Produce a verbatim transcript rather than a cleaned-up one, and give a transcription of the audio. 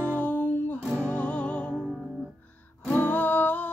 Home, home, home.